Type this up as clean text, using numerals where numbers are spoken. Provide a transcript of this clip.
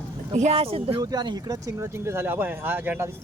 हे असे उभी होती आणि इकडे चिंगरे चिंगरे झाले. अबा, हा झेंडा.